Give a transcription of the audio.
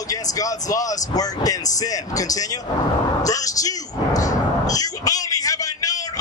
Against God's laws were in sin. Continue. Verse 2. You only have I known,